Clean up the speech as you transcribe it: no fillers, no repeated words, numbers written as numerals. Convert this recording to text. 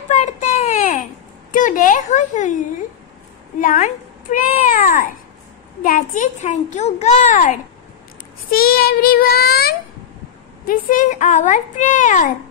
पढ़ते हैं। Today we will learn prayer. That is thank you God. See everyone, this is our prayer.